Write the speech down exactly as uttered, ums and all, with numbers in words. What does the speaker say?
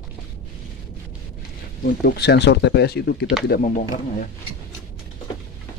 Untuk sensor T P S itu kita tidak membongkarnya ya.